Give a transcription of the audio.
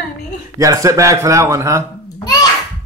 You got to sit back for that one, huh?